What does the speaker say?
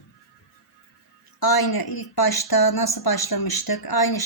Aynı ilk başta nasıl başlamıştık? Aynı.